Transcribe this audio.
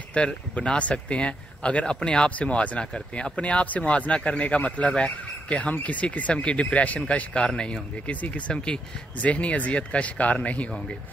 बेहतर बना सकते हैं अगर अपने आप से मुवाज़ना करते हैं। अपने आप से मुवाज़ना करने का मतलब है कि हम किसी किस्म की डिप्रेशन का शिकार नहीं होंगे, किसी किस्म की ज़हनी अजियत का शिकार नहीं होंगे।